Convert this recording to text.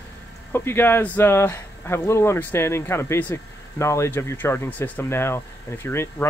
Hope you guys have a little understanding, kind of basic knowledge of your charging system now. And if you're